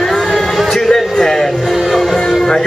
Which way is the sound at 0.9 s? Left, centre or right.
Centre.